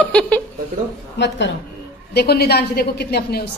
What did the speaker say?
पकड़ो। मत करो। देखो निदान से देखो कितने अपने उस।